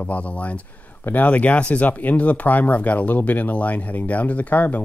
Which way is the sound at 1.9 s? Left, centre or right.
Left.